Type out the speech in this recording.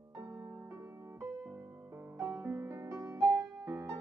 (no speech)